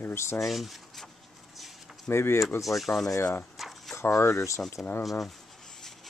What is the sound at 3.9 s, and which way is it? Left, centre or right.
Speech, left.